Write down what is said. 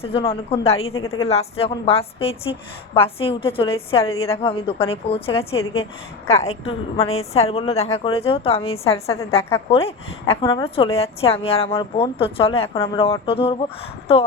জন্য অনেকক্ষণ দাঁড়িয়ে থেকে থেকে লাস্টে যখন বাস পেয়েছি, বাসেই উঠে চলে এসেছি। আর এদিকে দেখো আমি দোকানে পৌঁছে গেছি। এদিকে একটু মানে স্যার বললো দেখা করে যাও, তো আমি স্যারের সাথে দেখা করে এখন আমরা চলে যাচ্ছি, আমি আর আমার বোন। তো চলো এখন আমরা অটো ধরবো। তো।